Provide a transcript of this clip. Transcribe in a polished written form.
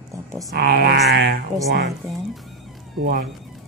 Tapos, press natin. 1.